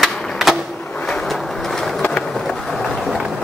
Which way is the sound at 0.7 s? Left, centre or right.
Centre.